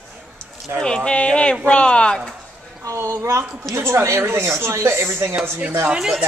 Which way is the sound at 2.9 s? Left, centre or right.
Right.